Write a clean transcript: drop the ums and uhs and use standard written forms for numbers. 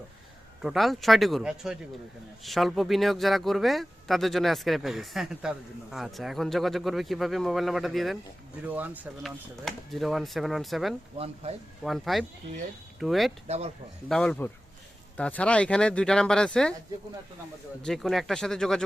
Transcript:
Total ছয়টি গরু। হ্যাঁ, ছয়টি গরু এখানে আছে। স্বল্প বিনিয়োগ যারা করবে তাদের জন্য আজকের প্যাকেজ। তাদের জন্য। আচ্ছা, এখন যোগাযোগ করবে কিভাবে? মোবাইল নাম্বারটা দিয়ে দেন। 01717 01717 15 15 28 28 44। 44। তাছাড়া এখানে দুইটা নাম্বার আছে। আর যে কোনো একটা নাম্বার দেওয়া। যে কোনো একটার সাথে যোগাযোগ।